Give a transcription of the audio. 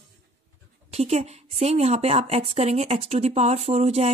ठीक है। सेम यहाँ पे आप x करेंगे, x to the power 4 हो जाएगा।